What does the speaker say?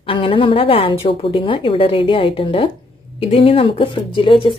അങ്ങനെ നമ്മുടെ വാൻചോ പുഡിങ് ഇവിടെ റെഡി ആയിട്ടുണ്ട്. ഇതിനി നമുക്ക് ഫ്രിഡ്ജിൽ വെച്ച്